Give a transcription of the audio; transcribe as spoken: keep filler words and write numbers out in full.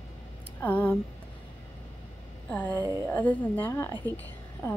Um, uh, other than that, I think